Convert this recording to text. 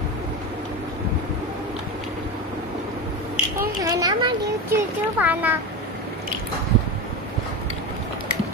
हाना मागीर चुचू पाना.